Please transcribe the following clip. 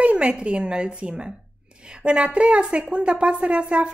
3 metri înălțime. În a treia secundă, pasărea se află